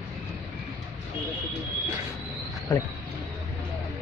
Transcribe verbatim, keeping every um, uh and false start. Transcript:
Balik.